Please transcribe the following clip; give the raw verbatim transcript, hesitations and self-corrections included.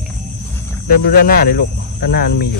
เดินดูด้านหน้าเลยลูกด้านหน้ามันมีอยู่